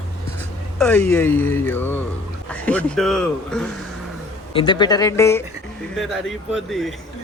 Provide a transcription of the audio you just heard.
అయ్యయ్యో. వడ్డు. ఎంత పెట్టారండి? తింటే అడిగిపోద్ది.